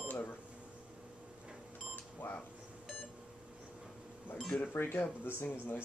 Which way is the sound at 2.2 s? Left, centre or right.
Left.